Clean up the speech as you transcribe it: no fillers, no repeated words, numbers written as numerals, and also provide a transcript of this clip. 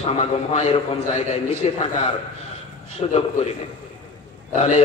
সমাগম হয় এরকম জায়গায় মিশে থাকার সুযোগ করে নেন। তাহলে।